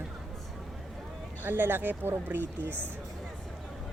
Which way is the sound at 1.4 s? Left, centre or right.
Right.